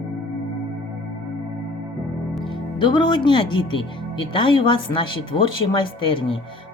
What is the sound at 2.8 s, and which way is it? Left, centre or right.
Speech, centre.